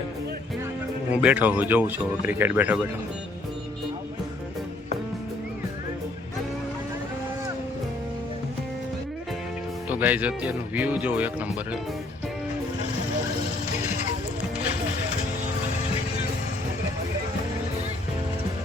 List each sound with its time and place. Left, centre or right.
1.2 s speech: centre
9.9 s speech: centre